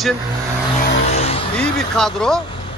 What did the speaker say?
İyi bir kadro.